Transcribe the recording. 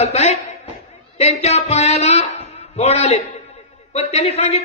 चालताय, त्यांच्या पायाला फोड आले, पण त्यांनी सांगितलं.